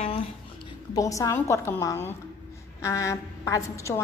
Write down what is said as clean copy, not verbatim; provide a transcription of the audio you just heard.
ងកំពង់សោមគាត់កំងអា80ជាន់។